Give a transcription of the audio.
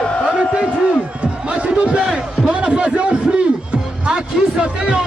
Eu não entendi, mas tudo bem, bora fazer um free. Aqui só tem